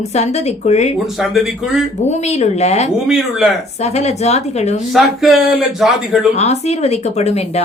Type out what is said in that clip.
உன் சந்ததிக்குள் உன் சந்ததிக்குள் பூமியிலுள்ள பூமியில் உள்ள சகல ஜாதிகளும் சகல ஜாதிகளும் ஆசீர்வதிக்கப்படும் என்றார்.